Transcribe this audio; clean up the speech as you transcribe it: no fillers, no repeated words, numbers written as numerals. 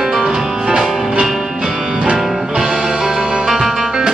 (no speech)